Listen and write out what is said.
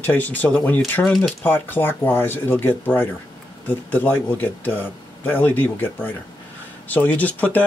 So that when you turn this pot clockwise, it'll get brighter. The light will get, the LED will get brighter. So you just put that.